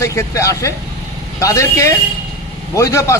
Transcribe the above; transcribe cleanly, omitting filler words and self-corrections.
ক্ষেত্রে আসে, তাদেরকে বৈধ।